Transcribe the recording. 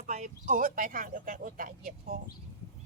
ไปโอ๊ยไปทางเดียวกันโอ๊ยตายเหยียบท่อ